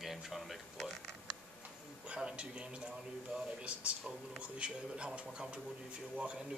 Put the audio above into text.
Game trying to make a play. Having two games now under your belt, I guess it's a little cliche, but how much more comfortable do you feel walking into